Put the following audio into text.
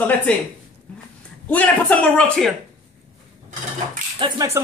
So let's see. We're gonna put some more rocks here. Let's make some.